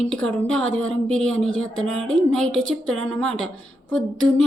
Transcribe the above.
ఇంటికాడ ఉండి ఆదివారం బిర్యానీ చేస్తాడు, నైటే చెప్తాడు అన్నమాట. పొద్దున్నే.